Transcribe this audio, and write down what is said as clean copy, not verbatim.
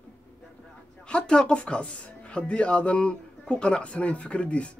Xataa qofkaas haddii aadan ku qanacsanayn fikraddiisa.